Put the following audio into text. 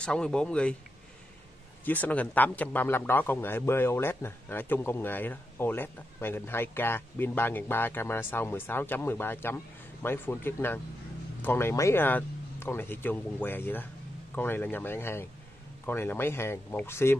64 GB. Chiếc Snapdragon 835 đó, công nghệ POLED nè, chung công nghệ đó, OLED đó, màn hình 2K, pin 3300, camera sau 16.13 chấm, máy full chức năng. Con này máy, con này thị trường quần què vậy đó. Con này là nhà mạng hàng, con này là máy hàng, một sim.